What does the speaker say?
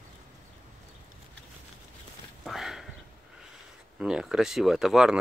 Не, красивая, товарная.